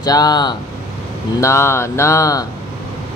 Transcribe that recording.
चा, नाना।